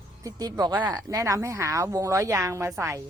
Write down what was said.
พี่ติ๊ดบอกว่าแนะนำให้หาวงล้อยางมาใส่